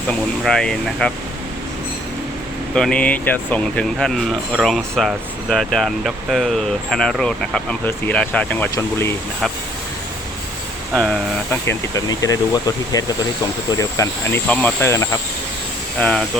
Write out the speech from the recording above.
สมุนไพรนะครับ ตัวนี้จะส่งถึงท่านรองศาสตราจารย์ดรธนโรจน์นะครับอำเภอศรีราชาจังหวัดชลบุรีนะครับ ต้องเขียนติดแบบนี้จะได้ดูว่าตัวที่ test กับตัวที่ส่งคือตัวเดียวกัน อันนี้พร้อมมอเตอร์นะครับ ตัว